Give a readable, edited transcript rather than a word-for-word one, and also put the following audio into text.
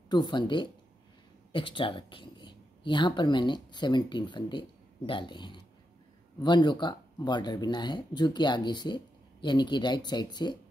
2 फंदे एक्स्ट्रा रखेंगे। यहाँ पर मैंने 17 फंदे डाले हैं। 1 रो का बॉर्डर बिना है जो कि आगे से यानी कि राइट साइड से।